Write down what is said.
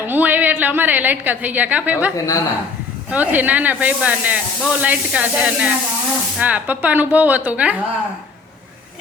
હું આવી એટલે અમારે લાઇટકા થઈ ગયા કા ફૈબા? સૌથી નાના. સૌથી નાના ફૈબા ને બહુ લાઇટકા છે ને. હા, પપ્પાનું બહુ હતું કા? હા.